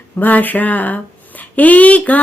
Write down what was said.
ভাষা। এই।